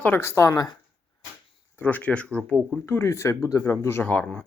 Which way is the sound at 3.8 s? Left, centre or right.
Left.